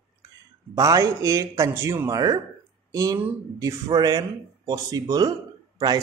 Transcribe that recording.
by a consumer in different possible price.